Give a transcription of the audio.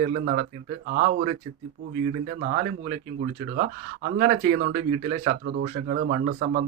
പേരിലും നടത്തിയിട്ട് ആ ഒരു ചെത്തിപ്പൂ വീടിന്റെ 4 മൂലയ്ക്കും കുഴിച്ചിടുക. അങ്ങനെ ചെയ്യുന്നുണ്ട് വീട്ടിലെ ശത്രുദോഷങ്ങൾ, മണ്ണ് സംബന്ധ.